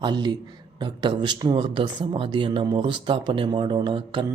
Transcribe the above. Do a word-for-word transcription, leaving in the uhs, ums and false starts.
ಅಲ್ಲಿ ಡಾಕ್ಟರ್ ವಿಷ್ಣುವರ್ಧನ್ ಸಮಾಧಿಯನ್ನು ಮರುಸ್ಥಾಪನೆ ಮಾಡೋಣ. ಕನ್ನಡ.